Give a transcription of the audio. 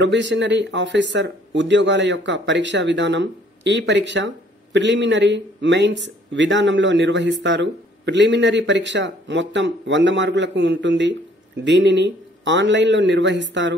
Probationary officer ఉద్యోగాల యొక్క పరీక్షా విధానం. ఈ పరీక్ష ప్రిలిమినరీ మెయిన్స్ విధానంలో నిర్వహిస్తారు. ప్రిలిమినరీ పరీక్ష మొత్తం 100 మార్కులకు ఉంటుంది. దీనిని ఆన్లైన్లో నిర్వహిస్తారు.